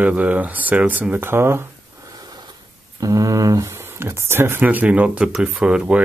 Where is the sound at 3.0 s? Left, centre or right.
Right.